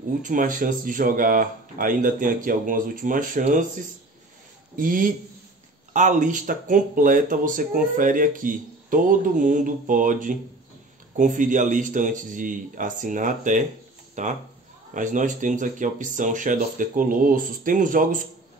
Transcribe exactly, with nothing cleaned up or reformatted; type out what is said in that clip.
Última chance de jogar, ainda tem aqui algumas últimas chances. E a lista completa você confere aqui. Todo mundo pode conferir a lista antes de assinar até, tá? Mas nós temos aqui a opção Shadow of the Colossus. Temos jogos.